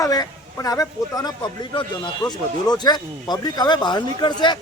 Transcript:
આવે, પણ હવે પોતાના પબ્લિકનો જનાક્રોશ વધેલો છે. પબ્લિક હવે બહાર નીકળશે.